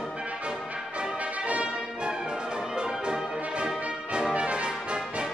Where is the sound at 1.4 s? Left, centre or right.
Right.